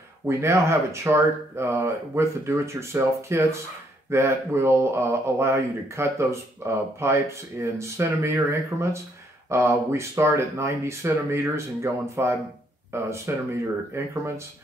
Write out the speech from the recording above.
We now have a chart with the do-it-yourself kits that will allow you to cut those pipes in centimeter increments. We start at 90 centimeters and go in 5 centimeter increments.